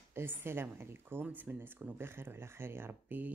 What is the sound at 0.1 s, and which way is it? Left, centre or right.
Speech, right.